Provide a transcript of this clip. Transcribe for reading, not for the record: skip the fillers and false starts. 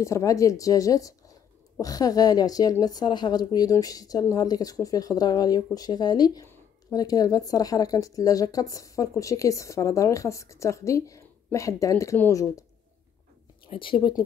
4 ديال الدجاجات، واخا غالي عرفتي البنات صراحة غتقولي دون مشيتي حتى النهار اللي كتكون فيه الخضرة غالية وكلشي غالي، ولكن البنات صراحة راه كانت الثلاجة كتصفر، كلشي كيصفر، ضروري خاصك تاخدي ما حد عندك الموجود. هادشي بغيت.